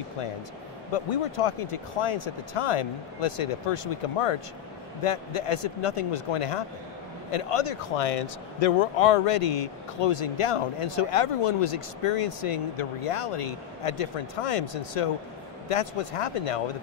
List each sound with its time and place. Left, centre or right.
0.9 s a man's voice: left